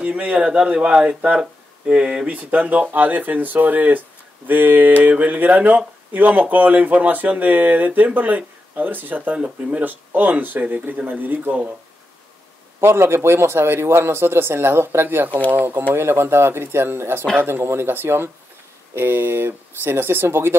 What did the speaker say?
Y media de la tarde va a estar visitando a Defensores de Belgrano. Y vamos con la información de Temperley. A ver si ya están los primeros 11 de Cristian Aldirico. Por lo que pudimos averiguar nosotros en las dos prácticas, como bien lo contaba Cristian hace un rato en comunicación, se nos hace un poquito